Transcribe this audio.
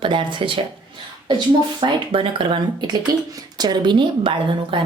પદાર્થ છે. અજમો ફેટ બર્ન કરવાનું, એટલે કે ચરબીને બાળવાનું કામ.